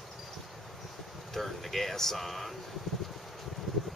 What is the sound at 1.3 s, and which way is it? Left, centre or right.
Speech, centre.